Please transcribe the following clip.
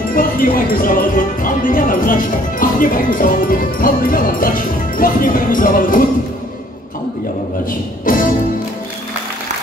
Bak ne var güzel tut, kaldı yalangaç. Ah ne var güzel tut, kaldı yalangaç. Bak ne var güzel tut, kaldı yalangaç.